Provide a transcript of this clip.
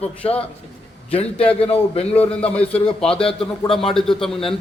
ಪಕ್ಷ ಜಂಟಿಯಾಗಿ ನಾವು ಬೆಂಗಳೂರಿನಿಂದ ಮೈಸೂರಿಗೆ ಪಾದಯಾತ್ರೆನೂ ಕೂಡ ಮಾಡಿದ್ದು ತಮಗೆ.